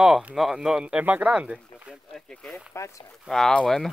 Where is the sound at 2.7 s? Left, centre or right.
Left.